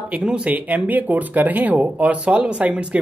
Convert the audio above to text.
इग्नू से MBA course कर रहे हो और सॉल्व असाइनमेंट्स के।